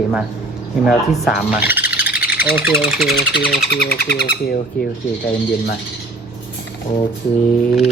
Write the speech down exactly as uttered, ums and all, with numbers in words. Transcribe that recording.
มา อีเมลที่สามมา โอเค โอเค โอเค โอเค โอเค โอเค โอเค โอเค ใจเย็นๆมา โอเค